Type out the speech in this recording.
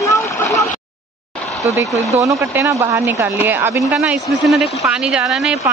तो देखो दोनों कट्टे ना बाहर निकाल लिए। अब इनका ना इसमें से ना देखो पानी जा रहा है ना, ये।